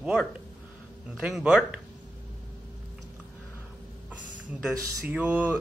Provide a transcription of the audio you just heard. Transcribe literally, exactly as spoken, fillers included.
What? Nothing but the C O.